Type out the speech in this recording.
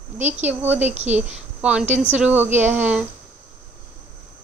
देखिए वो देखिए फाउंटेन शुरू हो गया है।